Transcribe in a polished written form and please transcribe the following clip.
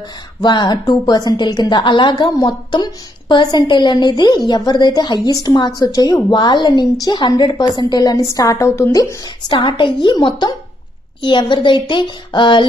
2 percentile కింద, అలాగా మొత్తం పర్సెంటైల్ అనేది ఎవరిదైతే హైయెస్ట్ మార్క్స్ వచ్చాయో వాళ్ళ నుంచి 100 పర్సెంటైల్ అని స్టార్ట్ అవుతుంది. స్టార్ట్ అయ్యి మొత్తం ఎవరిదైతే